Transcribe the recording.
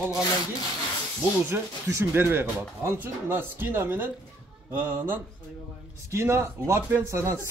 Калгандан кийин бул уже түшүм бербей калат. Ал үчүн мына скина менен, анан скина, лапенс, анан.